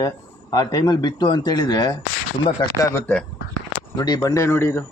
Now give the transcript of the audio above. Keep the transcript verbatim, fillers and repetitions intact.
ಆ ಟೈಮಲ್ಲಿ ಬಿತ್ತು ಅಂತೇಳಿದರೆ ತುಂಬ ಕಷ್ಟ ಆಗುತ್ತೆ. ನೋಡಿ, ಈ ಬಂಡೆ ನೋಡಿ ಇದು.